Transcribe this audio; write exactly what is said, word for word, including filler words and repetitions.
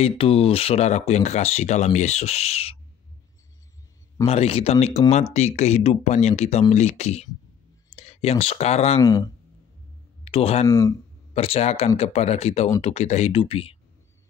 Itu saudaraku yang kekasih dalam Yesus. Mari kita nikmati kehidupan yang kita miliki, yang sekarang Tuhan percayakan kepada kita untuk kita hidupi.